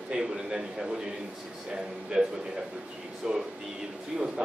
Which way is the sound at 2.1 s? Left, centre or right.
Centre.